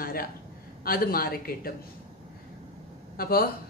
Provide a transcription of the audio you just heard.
അത് മാറിക്കിട്ടും. അപ്പോൾ